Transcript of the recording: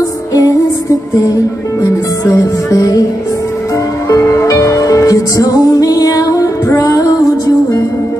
Yesterday when I saw your face, you told me how proud you were.